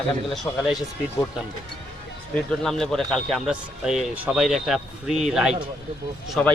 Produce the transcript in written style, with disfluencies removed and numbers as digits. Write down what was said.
আগামীকাল সকালে এসে স্পিড বোট নামবে। স্পিড বোট নামলে পরে কালকে আমরা সবাই একটা ফ্রি রাইড সবাই।